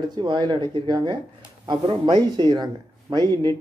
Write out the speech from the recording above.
அடித்து வாயில் அடக்கியிருக்காங்க. அப்புறம் மை செய்கிறாங்க. மை.